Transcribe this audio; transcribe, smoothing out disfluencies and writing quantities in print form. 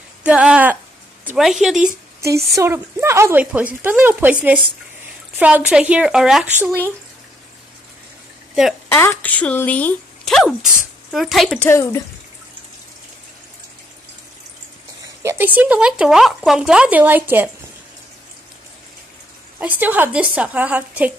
The right here, these sort of, not all the way poisonous, but little poisonous frogs right here are actually, they're actually toads. They're a type of toad. Yeah, they seem to like the rock. Well, I'm glad they like it. I still have this up. I'll have to take